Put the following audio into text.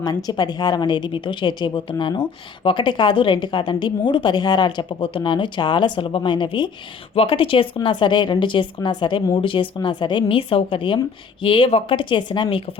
మంచి పరిహారం అనేది మీతో షేర్ చేయబోతున్నాను. ఒకటి కాదు, రెండు కాదండి, మూడు పరిహారాలు చెప్పబోతున్నాను. చాలా సులభమైనవి. ఒకటి చేసుకున్నా సరే, రెండు చేసుకున్నా సరే, మూడు చేసుకున్నా సరే మీ సౌకర్యం. ఏ ఒక్కటి చేసినా మీకు.